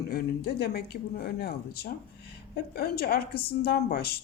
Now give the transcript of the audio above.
Önünde. Demek ki bunu öne alacağım. Hep önce arkasından başlıyorum.